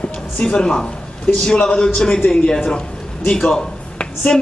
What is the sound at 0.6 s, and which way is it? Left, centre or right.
A man's voice, centre.